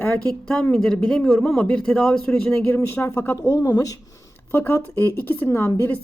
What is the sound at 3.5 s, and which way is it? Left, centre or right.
Speech, left.